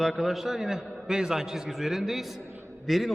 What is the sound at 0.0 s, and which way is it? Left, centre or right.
A man's voice, centre.